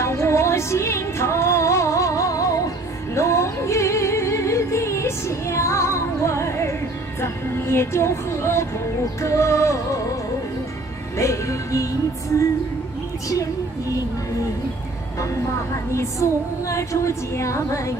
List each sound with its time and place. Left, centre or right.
0.0 s music: left
11.1 s music: left
15.9 s speech: left